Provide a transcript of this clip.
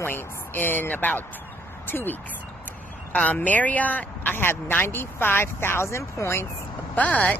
Points in about 2 weeks. Marriott, I have 95,000 points, but